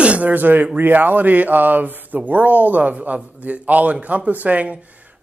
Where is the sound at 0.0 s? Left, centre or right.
Right.